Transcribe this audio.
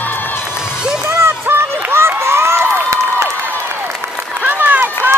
Keep it up, Tom, you got this! Come on, Tom.